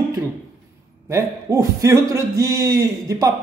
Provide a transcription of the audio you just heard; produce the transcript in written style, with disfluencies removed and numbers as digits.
né? O filtro de papel.